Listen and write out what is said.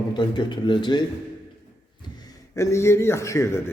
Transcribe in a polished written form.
Buradan götürüləcək. Yəni yeri yaxşı yerdədir.